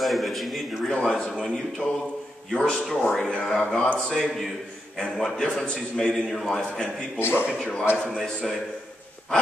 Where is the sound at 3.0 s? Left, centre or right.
Centre.